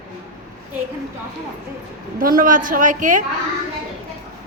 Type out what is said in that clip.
ধন্যবাদ সবাইকে।